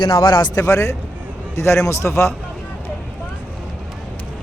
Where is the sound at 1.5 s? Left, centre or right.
Left.